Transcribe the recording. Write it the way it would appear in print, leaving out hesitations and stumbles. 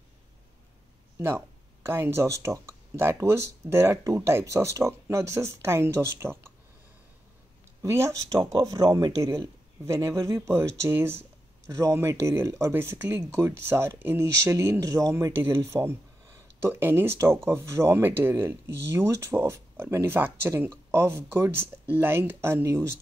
Now, kinds of stock. That was, there are two types of stock. Now this is kinds of stock. We have stock of raw material. Whenever we purchase raw material, or basically goods are initially in raw material form. So any stock of raw material used for manufacturing of goods lying unused.